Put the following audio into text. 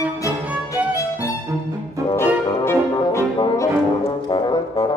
(no speech)